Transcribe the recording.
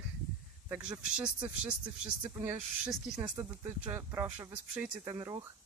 Także wszyscy, wszyscy, wszyscy, ponieważ wszystkich nas to dotyczy, proszę, wesprzyjcie ten ruch.